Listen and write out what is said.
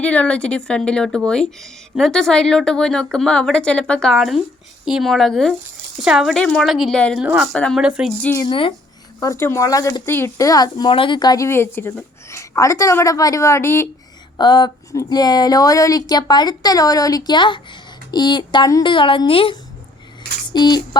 സൈഡിലുള്ള ഇച്ചിരി ഫ്രണ്ടിലോട്ട് പോയി. ഇന്നത്തെ സൈഡിലോട്ട് പോയി നോക്കുമ്പോൾ അവിടെ ചിലപ്പോൾ കാണും ഈ മുളക്. പക്ഷെ അവിടെ മുളകില്ലായിരുന്നു. അപ്പോൾ നമ്മൾ ഫ്രിഡ്ജിൽ നിന്ന് കുറച്ച് മുളകെടുത്ത് ഇട്ട് അത് മുളക് കഴുകി വെച്ചിരുന്നു. അടുത്ത നമ്മുടെ പരിപാടി ലോലോലിക്ക, പഴുത്ത ലോലോലിക്ക ഈ തണ്ട് കളഞ്ഞ് ഈ.